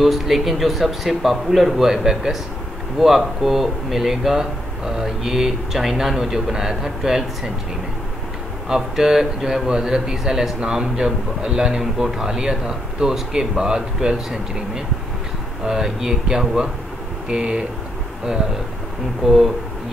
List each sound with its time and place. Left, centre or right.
0.0 s a man's voice: centre
8.6 s a man's voice: centre
17.3 s speech: centre
19.2 s a man's voice: centre